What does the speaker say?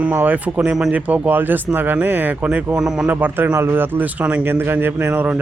మా వైఫ్ కొనియమని చెప్పి కాల్ చేస్తున్నా కానీ కొనియకుండా మొన్న బర్త్డే 4 జతలు తీసుకున్నాను ఇంకెందుకని చెప్పి నేను 2.